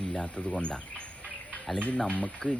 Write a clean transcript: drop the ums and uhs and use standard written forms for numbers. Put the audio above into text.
ഇല്ലാത്തത് കൊണ്ടാണ്. അല്ലെങ്കിൽ നമുക്ക്.